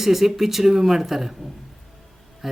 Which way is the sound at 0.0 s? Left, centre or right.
Centre.